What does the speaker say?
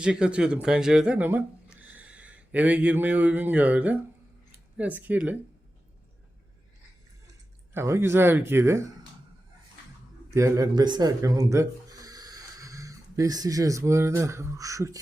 Yiyecek atıyordum pencereden ama eve girmeyi uygun gördü. Biraz kirli. Ama güzel bir kedi. Diğerlerini beslerken onu da besleyeceğiz. Bu arada şu